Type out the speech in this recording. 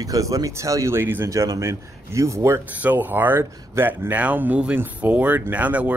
Because let me tell you, ladies and gentlemen, you've worked so hard that now moving forward, now that we're